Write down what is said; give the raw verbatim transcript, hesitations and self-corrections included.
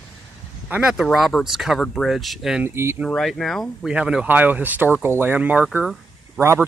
I'm at the Roberts Covered Bridge in Eaton right now. We have an Ohio historical landmarker. Roberts.